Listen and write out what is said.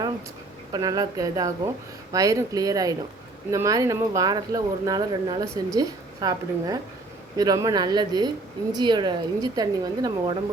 இப்போ நல்லா இதாகும், வயிறும் கிளியர் ஆகிடும். இந்த மாதிரி நம்ம வாரத்தில் ஒரு நாளோ ரெண்டு நாளோ செஞ்சு சாப்பிடுங்க. இது ரொம்ப நல்லது. இஞ்சி தண்ணி வந்து நம்ம உடம்பு.